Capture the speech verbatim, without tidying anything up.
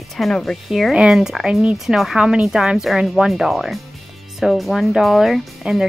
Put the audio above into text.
ten over here, and I need to know how many dimes are in one dollar. So one dollar, and there's